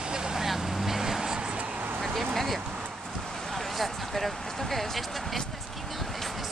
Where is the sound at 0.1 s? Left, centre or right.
Centre.